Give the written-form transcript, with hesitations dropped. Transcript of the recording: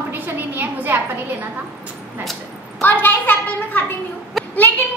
Competition ही नहीं है, मुझे एप्पल ही लेना था। That's it. और गाइस एप्पल मैं खाती नहीं हूँ, लेकिन।